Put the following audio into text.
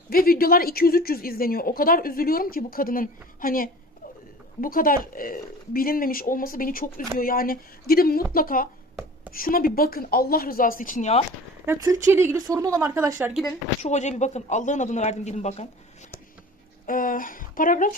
Ve videolar 200-300 izleniyor. O kadar üzülüyorum ki bu kadının hani bu kadar bilinmemiş olması beni çok üzüyor. Yani gidin mutlaka şuna bir bakın Allah rızası için ya. Ya Türkçe ile ilgili sorun olan arkadaşlar gidin şu hocaya bir bakın. Allah'ın adını verdim, gidin bakın. Paragraf.